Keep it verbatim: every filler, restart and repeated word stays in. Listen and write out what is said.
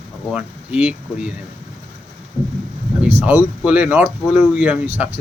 ভগবান ঠিক করিয়ে নেবেন। আমি সাউথ পোলে, নর্থ পোলেও গিয়ে আমি সাকসেস।